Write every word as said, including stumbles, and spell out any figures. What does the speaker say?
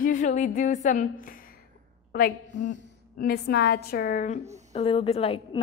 Usually do some like mismatch or a little bit like.